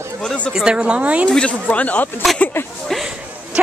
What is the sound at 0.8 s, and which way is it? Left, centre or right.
Speech, centre.